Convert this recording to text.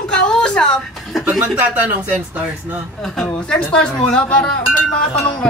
Kausap! Pag magtatanong, send stars, no? Oh, send stars muna para may mga tanong ka.